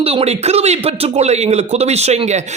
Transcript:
உம்முடைய கிருபையை பெற்றுக்கொள்ள எங்களுக்கு உதவி செய்யுங்க.